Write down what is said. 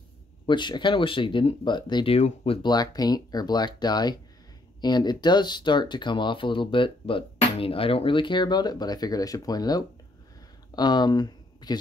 which I kind of wish they didn't, but they do, with black paint or black dye. And it does start to come off a little bit, but I mean, I don't really care about it, but I figured I should point it out. Because